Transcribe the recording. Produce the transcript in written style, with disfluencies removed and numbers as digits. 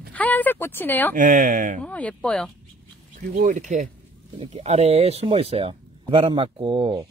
하얀색 꽃이네요. 예. 예뻐요. 그리고 이렇게 아래에 숨어 있어요. 바람 맞고.